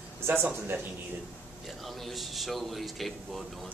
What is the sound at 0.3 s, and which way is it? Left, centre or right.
Speech, right.